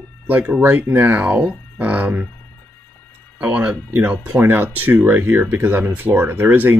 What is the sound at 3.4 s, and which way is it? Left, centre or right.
Speech, centre.